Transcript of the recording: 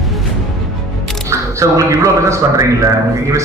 Sir, உங்களுக்கு இவ்வளோ business பண்றீங்களா, உங்களுக்கு எங்கேயுமே?